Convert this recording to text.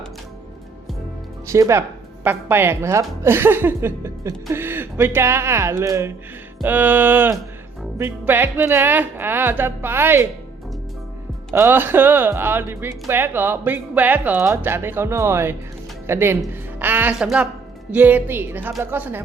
ชื่อแบบแปลกๆนะครับ ไม่กล้าอ่านเลย เออ Big Back ด้วยนะจัดไป เออ เอาดิ Big Back เหรอ Big Back เหรอ จัดให้เขาหน่อย กระเด็น สำหรับเยตินะครับ แล้วก็สแนป